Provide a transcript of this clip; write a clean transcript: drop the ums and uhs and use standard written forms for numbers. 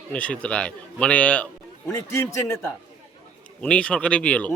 নিশীথ রায় মানে উনি টিএমসির নেতা। উনি সরকারি বিএলও।